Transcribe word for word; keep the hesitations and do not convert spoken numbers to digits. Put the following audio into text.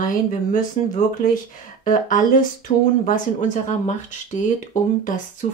Wir müssen wirklich äh, alles tun, was in unserer Macht steht, um das zu